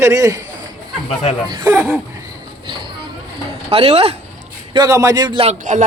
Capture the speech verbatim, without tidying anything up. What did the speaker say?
करी. बसायला. अरे वा, हे बघा माझी ला.